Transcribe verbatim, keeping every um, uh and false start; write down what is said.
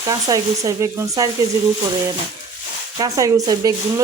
কাঁচাই গুছাই বেগুন চার কেজির উপরে এনে কাঁচাই গুছাই বেগুন।